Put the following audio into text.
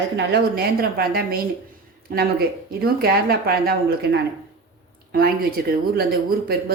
அதுக்கு நல்ல ஒரு நேந்திரம் பழம் தான் மெயின் நமக்கு. இதுவும் கேரளா பழம் தான் உங்களுக்கு நான் வாங்கி வச்சுருக்கிறது. ஊர்லேருந்து ஊருக்கு போயிருக்கும்போது.